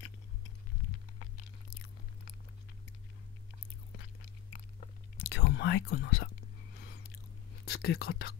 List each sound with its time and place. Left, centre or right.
5.1 s whispering: left
7.6 s speech: left